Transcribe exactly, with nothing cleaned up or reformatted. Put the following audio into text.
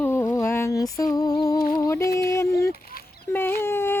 วงสู่ดิน แม้